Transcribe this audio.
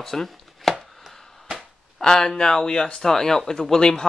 And now we are starting out with the William.